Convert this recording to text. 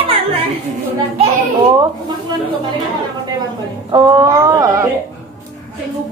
Oh. Oh.